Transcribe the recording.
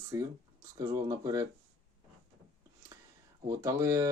Сир, скажу вам наперед. От, але.